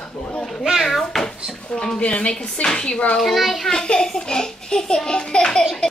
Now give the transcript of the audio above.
Now, I'm gonna make a sushi roll. Can I have?